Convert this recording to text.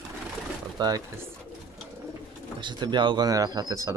To tak jest. Jeszcze te białogony rafraty trzeba.